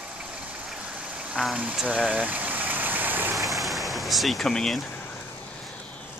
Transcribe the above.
And with the sea coming in.